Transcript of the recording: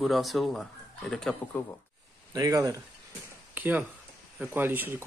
Segurar o celular. Aí daqui a pouco eu volto. Aí, galera, aqui, ó, é com a lixa de